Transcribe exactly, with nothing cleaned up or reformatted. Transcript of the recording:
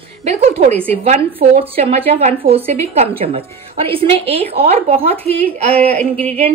बिल्कुल थोड़ी सी, one fourth चम्मच या वन फोर्थ से भी कम चम्मच। और इसमें एक और बहुत ही इंग्रेडिएंट।